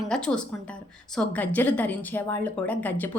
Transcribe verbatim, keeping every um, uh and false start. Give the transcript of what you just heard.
చూసుకుంటారు. సో గజ్జెలు ధరించే వాళ్ళు కూడా గజ్జె.